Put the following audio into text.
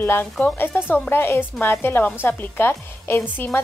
Blanco. Esta sombra es mate, la vamos a aplicar encima.